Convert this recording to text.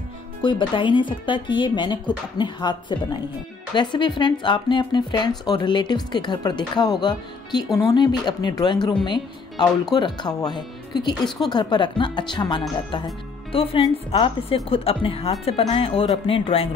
कोई बता ही नहीं सकता कि ये मैंने खुद अपने हाथ से बनाई है। वैसे भी फ्रेंड्स, आपने अपने फ्रेंड्स और रिलेटिव्स के घर पर देखा होगा कि उन्होंने भी अपने ड्राइंग रूम में आउल को रखा हुआ है, क्योंकि इसको घर पर रखना अच्छा माना जाता है। तो फ्रेंड्स, आप इसे खुद अपने हाथ से बनाएं और अपने ड्राइंग